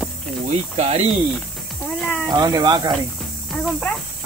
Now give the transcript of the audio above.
Uy, Cari. Hola. ¿A dónde va, Cari? ¿A comprar?